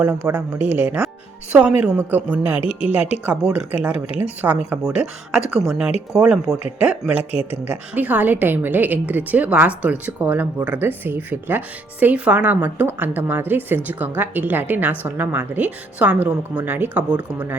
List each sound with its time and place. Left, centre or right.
0.2 s speech: right
1.5 s speech: centre
2.0 s speech: right
3.4 s speech: centre
3.8 s speech: right
5.3 s speech: centre
6.7 s a woman's voice: centre
17.0 s speech: centre